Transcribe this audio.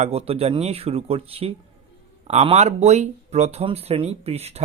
স্বাগত জানিয়ে শুরু করছি আমার বই প্রথম শ্রেণী পৃষ্ঠা।